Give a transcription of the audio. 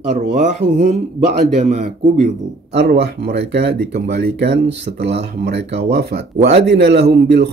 Arwahuhum ba'dama qubidu. Arwah mereka dikembalikan setelah mereka wafat. Wa adina lahum bil.